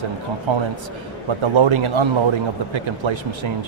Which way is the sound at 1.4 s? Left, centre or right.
Right.